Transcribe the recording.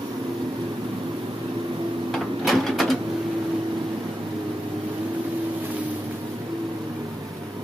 (no speech)